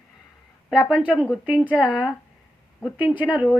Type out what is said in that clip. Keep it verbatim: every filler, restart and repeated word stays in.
ప్రపంచం గుర్తించ గుర్తించిన రోజు.